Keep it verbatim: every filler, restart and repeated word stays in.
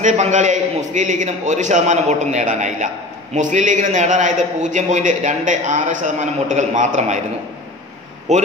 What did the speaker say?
പങ്കാളിയായി മുസ്ലിം ലീഗിനും ഒരു ശതമാനം വോട്ടും നേടാനായില്ല. മുസ്ലിം ലീഗിന് നേടാനായത് പൂജ്യം പോയിന്റ് രണ്ട് ആറ് ശതമാനം വോട്ടുകൾ മാത്രമായിരുന്നു. ഒരു